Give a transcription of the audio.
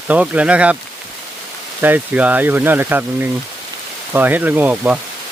ตกแล้วนะครับ ใส่เสืออยู่พุ่นนั่นนะครับหนึ่ง พอเฮ็ดละโงกบ่